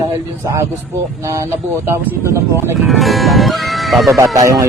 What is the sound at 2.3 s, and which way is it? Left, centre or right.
Speech, right.